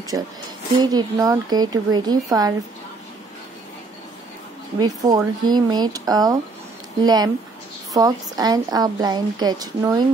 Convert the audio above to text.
He did not get very far before he met a lame fox and a blind cat. Knowing